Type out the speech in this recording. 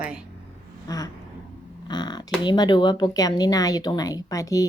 ไป ทีนี้มาดูว่าโปรแกรมนินาอยู่ตรงไหนไปที่